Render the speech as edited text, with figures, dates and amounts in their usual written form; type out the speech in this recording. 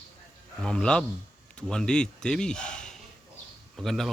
Ma'am Love, 1D TV. Maganda.